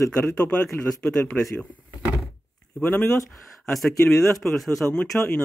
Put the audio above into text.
Del carrito para que les respete el precio. Y bueno amigos, hasta aquí el video, espero que les haya gustado mucho y nos